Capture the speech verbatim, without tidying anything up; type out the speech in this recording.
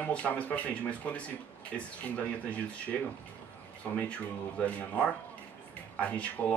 Mostrar mais pra frente, mas quando esse, esses fungos da linha Tangiros chegam, somente os da linha Nor, a gente coloca.